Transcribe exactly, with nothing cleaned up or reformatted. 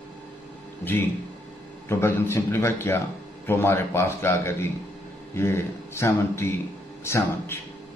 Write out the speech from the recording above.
जी। तो भाईजान सिंप्लीफाई किया तो हमारे पास क्या आ गया जी, ये सेवेंटी सेवन।